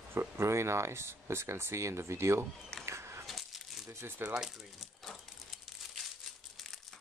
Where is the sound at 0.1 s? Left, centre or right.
Right.